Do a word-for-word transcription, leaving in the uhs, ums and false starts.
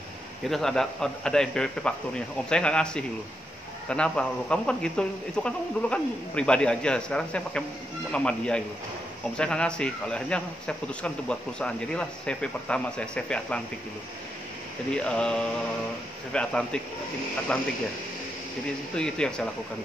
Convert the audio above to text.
Jadi harus ada, ada N P W P fakturnya. Om saya nggak ngasih loh. Kenapa? Loh, kamu kan gitu, itu kan kamu dulu kan pribadi aja. Sekarang saya pakai nama dia gitu. Om saya nggak ngasih. Kalau akhirnya saya putuskan untuk buat perusahaan. Jadilah C V pertama saya, C V Atlantik dulu. Jadi eh, C V Atlantik, Atlantik ya. Jadi itu, itu yang saya lakukan.